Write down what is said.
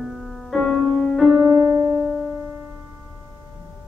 (no speech)